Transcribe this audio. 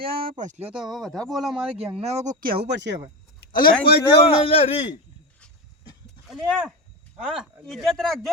પછલ્યો તો હવે વધારે બોલા, મારે ગેંગના હવે કોક કહેવું પડશે હવે. અલે કોઈ કેવું નહીં લે રી. અલ્યા હા, ઇજ્જત રાખજો.